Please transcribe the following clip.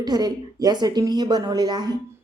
ठरेल यासाठी मी हे बनवलेलं आहे.